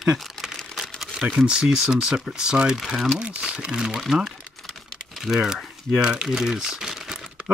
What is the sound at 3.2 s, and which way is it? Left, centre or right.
Speech, right.